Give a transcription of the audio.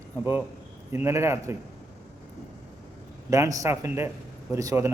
അപ്പോൾ ഇന്നലെ രാത്രി ഡാൻസാഫിന്റെ പരിശോധന.